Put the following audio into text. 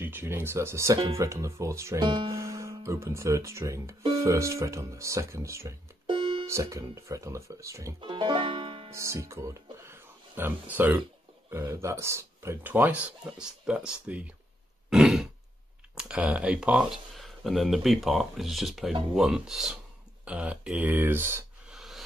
G tuning, so that's the second fret on the fourth string, open third string, first fret on the second string, second fret on the first string, C chord. So that's played twice. That's the A part, and then the B part, which is just played once, is